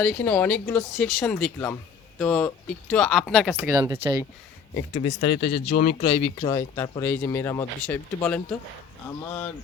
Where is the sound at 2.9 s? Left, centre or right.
Centre.